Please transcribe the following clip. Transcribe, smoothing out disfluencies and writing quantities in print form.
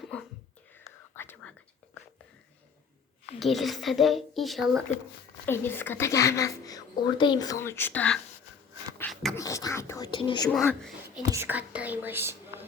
Acaba kaçıncı kat? Gelirse de inşallah en üst kata gelmez. Oradayım sonuçta. Arkadaşlar, gördünüz mü? En üst kattaymış.